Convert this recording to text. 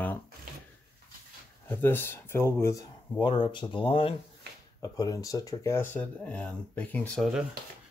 Have this filled with water up to the line. I put in citric acid and baking soda.